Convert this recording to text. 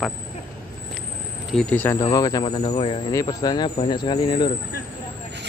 Di Desa Dongko, Kecamatan Dongko ya. Ini pesertanya banyak sekali nih lur.